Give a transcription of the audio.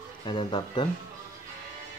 And then tap done.